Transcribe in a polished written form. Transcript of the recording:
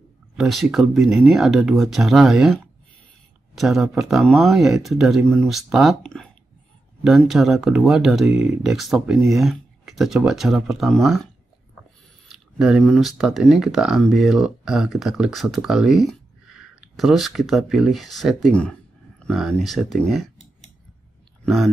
Recycle bin ini ada dua cara ya. Cara pertama yaitu dari menu start, dan cara kedua dari desktop ini ya. Kita coba cara pertama. Dari menu start ini kita ambil, kita klik satu kali, terus kita pilih setting. Nah, ini setting ya. Nah,